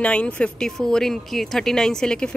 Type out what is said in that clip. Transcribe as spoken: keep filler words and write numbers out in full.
Nine fifty four इनकी thirty nine से लेके।